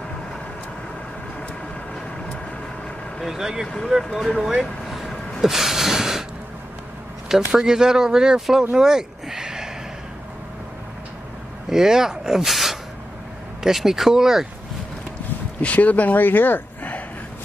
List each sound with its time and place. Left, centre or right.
3.2 s speech: centre
4.1 s speech: centre
4.8 s a sound: centre
7.2 s speech: centre
11.7 s speech: centre
15.6 s speech: left